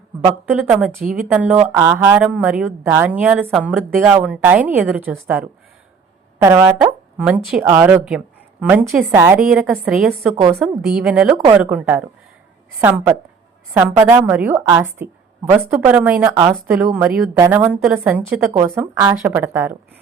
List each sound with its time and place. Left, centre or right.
0.5 s a woman's voice: centre
6.4 s a woman's voice: centre